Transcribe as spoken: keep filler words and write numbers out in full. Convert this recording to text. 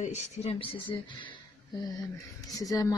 İstəyirəm sizi sizə.